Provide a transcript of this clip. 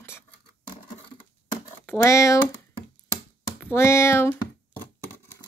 Blue, blue.